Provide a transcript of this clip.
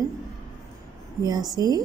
या से।